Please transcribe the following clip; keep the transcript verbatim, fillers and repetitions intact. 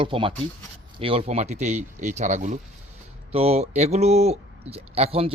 অল্প মাটি, এই অল্প মাটিতে এই এই চারাগুলো। তো এগুলো এখন।